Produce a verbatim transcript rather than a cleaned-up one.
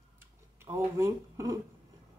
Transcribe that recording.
Ovo, hein?